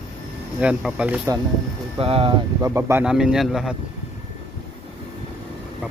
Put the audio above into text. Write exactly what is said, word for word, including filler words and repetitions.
Yan, papalitan na yan. Iba, ibababa namin yan lahat.